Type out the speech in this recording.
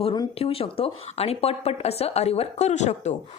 भरून ठेवू शकतो आणि पटपट असं आरीवर्क करू शकतो.